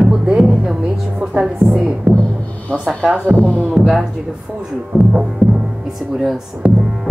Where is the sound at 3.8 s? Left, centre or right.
Centre.